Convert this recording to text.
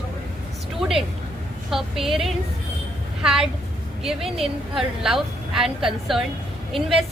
Student, her parents had given in her love and concern, invested.